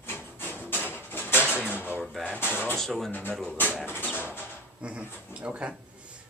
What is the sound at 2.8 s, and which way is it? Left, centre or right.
Speech, centre.